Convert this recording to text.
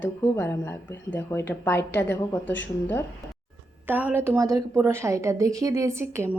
তো খুব আরাম লাগবে। দেখো এটা পাইটটা দেখো কত সুন্দর। তাহলে তোমাদেরকে পুরো শাড়িটা দেখিয়ে দিয়েছি কেমন।